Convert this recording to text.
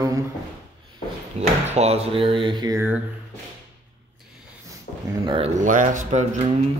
A little closet area here. And our last bedroom.